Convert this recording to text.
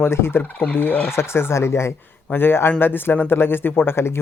ही तर कोंबडी सक्सेस झालेली आहे. म्हणजे अंडा दिसल्यानंतर लगेच ती पोटाखाली घेऊन.